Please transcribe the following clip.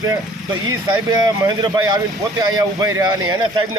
તો એ સાહેબે મહેન્દ્રભાઈ આવીને પોતે અહીંયા ઊભા રહ્યા અને એને સાહેબને.